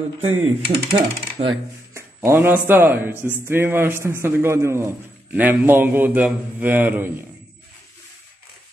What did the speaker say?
Tri, da, tak. Ono ostalo, juče streama, šta se dogodilo? Ne mogu da verujem.